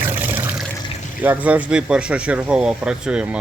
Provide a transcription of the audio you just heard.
Як завжди, першочергово працюємо.